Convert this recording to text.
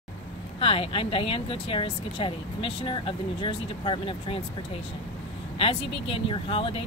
Hi, I'm Diane Gutierrez Scaccetti, Commissioner of the New Jersey Department of Transportation. As you begin your holiday